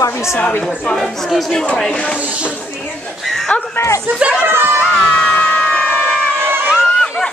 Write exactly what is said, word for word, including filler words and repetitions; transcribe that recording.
Sorry, sorry. Excuse me. Uncle Matt.